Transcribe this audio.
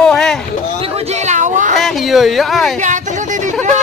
Heh. Dikunci lawang. Iya, iya, ai. Di atas nanti tiga.